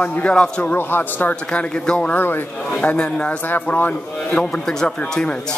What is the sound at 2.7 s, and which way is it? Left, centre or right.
Speech, left.